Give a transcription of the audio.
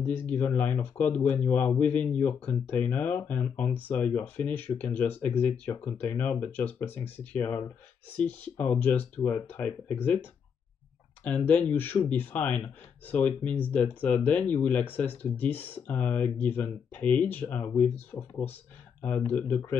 This given line of code when you are within your container, and once you are finished, you can just exit your container by just pressing CTRL C or just to type exit, and then you should be fine. So it means that then you will access to this given page with, of course, the